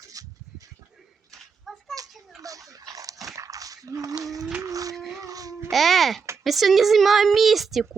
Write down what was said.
Поставьте на батут. Ми сьогодні знімаємо містику.